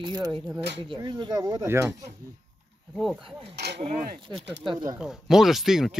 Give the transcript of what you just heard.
Joj, idem rebilje. Ja. Boga. Sve to stati kao. Možeš stignuti.